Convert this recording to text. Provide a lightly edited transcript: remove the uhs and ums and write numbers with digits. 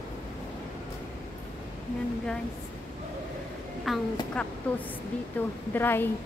Yan guys. Ang cactus dito, dry.